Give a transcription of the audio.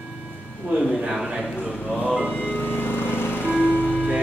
Ui, mày làm cái này không được rồi.